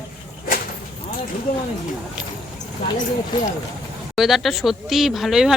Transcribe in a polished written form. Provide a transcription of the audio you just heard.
ওয়েদারটা সত্যিই ভালোই ভালো।